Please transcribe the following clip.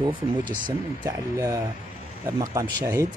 المجسم نتاع مقام الشهيد.